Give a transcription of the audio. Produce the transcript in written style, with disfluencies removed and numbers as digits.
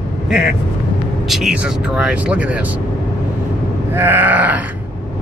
Jesus Christ, look at this. Ah.